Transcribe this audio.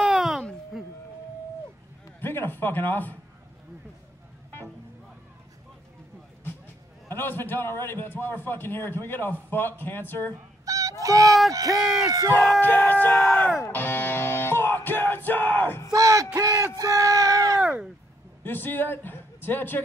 Speaking of fucking off, I know it's been done already, but that's why we're fucking here. Can we get a fuck cancer? Fuck cancer! Fuck cancer! Fuck cancer! Fuck cancer! You see that? See that chick?